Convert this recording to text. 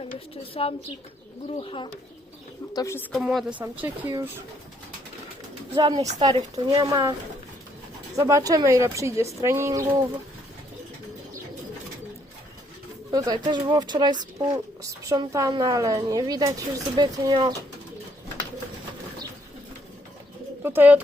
Jeszcze samczyk, grucha. To wszystko młode samczyki już. Żadnych starych tu nie ma. Zobaczymy, ile przyjdzie z treningów. Tutaj też było wczoraj sprzątane, ale nie widać już zbytnio. Tutaj od